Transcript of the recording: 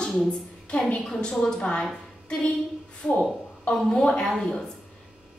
Genes can be controlled by 3, 4, or more alleles.